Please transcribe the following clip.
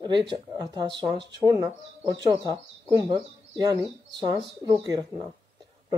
रेचक अर्थात श्वास छोड़ना और चौथा कुंभक यानी श्वास रोके रखना।